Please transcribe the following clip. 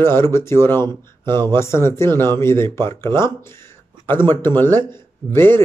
61ஆம் வசனத்தில் நாம் இதை பார்க்கலாம். அது மட்டுமல்ல, வேறு.